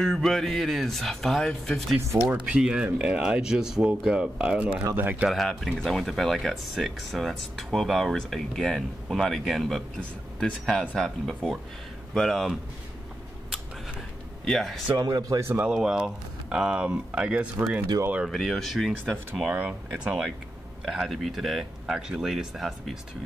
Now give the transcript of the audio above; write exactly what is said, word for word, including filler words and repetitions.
Everybody, it is five fifty-four p m and I just woke up. I don't know how the heck that happened because I went to bed like at six, so that's twelve hours again. Well, not again, but this this has happened before. But um, yeah, so I'm gonna play some L O L. Um, I guess we're gonna do all our video shooting stuff tomorrow. It's not like it had to be today. Actually, latest it has to be is Tuesday.